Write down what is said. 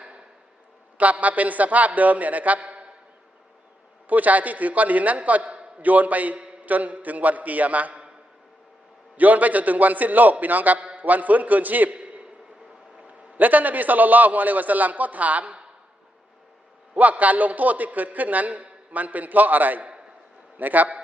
กลับมาเป็นสภาพเดิมเนี่ยนะครับ ผู้ชายที่ถือก้อนหินนั้นก็โยนไปจนถึงวันกิยามะห์ โยนไปจนถึงวันสิ้นโลกพี่น้องครับวันฟื้นคืนชีพ และท่านนบีศ็อลลัลลอฮุอะลัยฮิวะซัลลัมก็ถาม ว่าการลงโทษที่เกิดขึ้นนั้นมันเป็นเพราะอะไร นะครับ